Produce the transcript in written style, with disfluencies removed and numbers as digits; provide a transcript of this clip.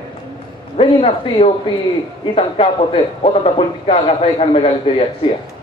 Δεν είναι αυτοί οι οποίοι ήταν κάποτε όταν τα πολιτικά αγαθά είχαν μεγαλύτερη αξία.